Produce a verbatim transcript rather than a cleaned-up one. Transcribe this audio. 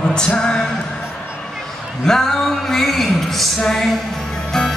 Time, and I don't need the same.